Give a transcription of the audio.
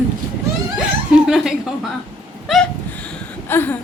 নয় গো মা।